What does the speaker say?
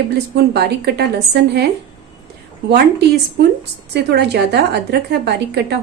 Tablespoon बारीक कटा लहसुन है, 1 टीस्पून से थोड़ा ज्यादा अदरक है बारीक कटा।